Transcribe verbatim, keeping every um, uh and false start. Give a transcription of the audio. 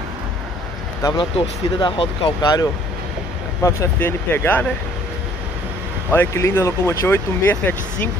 Tava na torcida da Roda do Calcário pra C S N pegar, né? Olha que linda a locomotiva oito seis sete cinco.